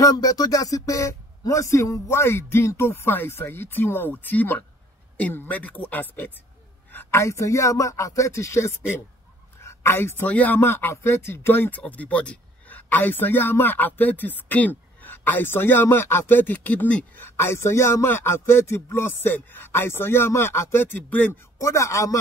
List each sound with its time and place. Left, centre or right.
0.0 s a man's voice: left
7.1 s speech: left
9.6 s a sound: left
10.2 s a man's voice: left
10.6 s speech: left
11.8 s a man's voice: left
17.2 s speech: left
21.5 s speech: left